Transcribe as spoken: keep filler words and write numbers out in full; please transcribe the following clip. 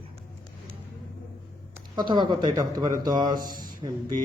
অথবা কত এটা হতে পারে দশ।